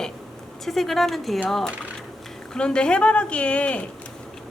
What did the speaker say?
채색을 하면 돼요. 그런데 해바라기에